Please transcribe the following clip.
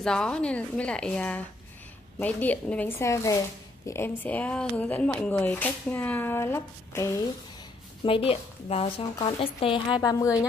Gió nên với lại máy điện với bánh xe về thì em sẽ hướng dẫn mọi người cách lắp cái máy điện vào trong con ST230 nhé.